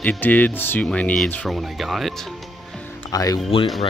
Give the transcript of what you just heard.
It did suit my needs for when I got it. I wouldn't